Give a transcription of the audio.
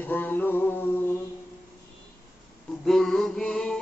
हैं लोग। दिन भी।